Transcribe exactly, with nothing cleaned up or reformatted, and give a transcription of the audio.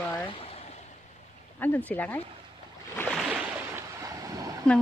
Andun sila ngayon.